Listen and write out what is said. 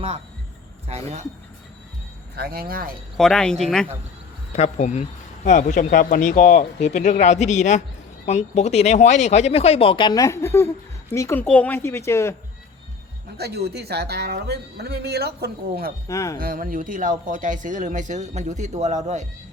มาก ขายเนื้อ ขายง่าย พอได้จริงๆนะ ครับ ครับผมผู้ชมครับวันนี้ก็ถือเป็นเรื่องราวที่ดีนะบางปกติในห้อยนี่เขาจะไม่ค่อยบอกกันนะ มีคนโกงไหมที่ไปเจอ มันก็อยู่ที่สายตาเราแล้วมันไม่มีหรอกคนโกงครับ อ่า เออมันอยู่ที่เราพอใจซื้อหรือไม่ซื้อ มันอยู่ที่ตัวเราด้วย